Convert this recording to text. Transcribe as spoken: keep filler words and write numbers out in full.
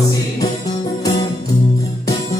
Sí.